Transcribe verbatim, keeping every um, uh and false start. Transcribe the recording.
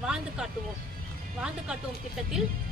வாழ்ந்து காட்டுவோம் வாழ்ந்து காட்டுவோம் திட்டத்தில்.